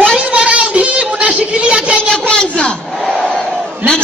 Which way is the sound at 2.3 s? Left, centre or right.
Centre.